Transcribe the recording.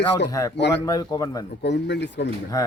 হ্যাঁ, command by commitment. Commitment is commitment. হ্যাঁ।